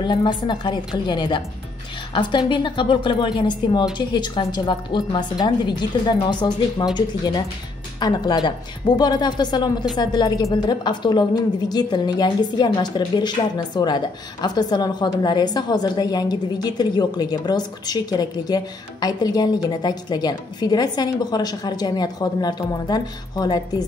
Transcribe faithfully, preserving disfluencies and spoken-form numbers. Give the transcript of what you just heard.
Qo'llanmasini xarid qilgan edi. Avtomobilni qabul qilib olgan iste'molchi hech qancha vaqt o'tmasidan dvigatelda nosozlik mavjudligini aniqladi. Bu borada avtosalon mutasaddilariga bildirib, avtoulovning dvigatelini yangisiga almashtirib berishlarini so'radi. Avtosalon xodimlari esa hozirda yangi dvigatel yo'qligi, biroz kutishi kerakligi aytilganligini ta'kidlagan. Federatsiyaning Buxoro shahar jamiyati xodimlari tomonidan holat tez.